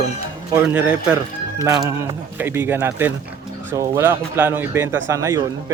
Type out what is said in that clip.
Or nirefer ng kaibigan natin. So wala akong planong ibenta sana yon.